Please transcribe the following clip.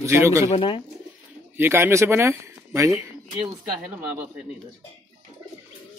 Zero कल बना है। ये काय में से बना है भाई? ये उसका है ना, माँ बाप है नहीं इधर।